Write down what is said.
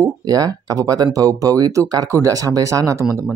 ya, Kabupaten Bau-Bau itu kargo tidak sampai sana teman-teman.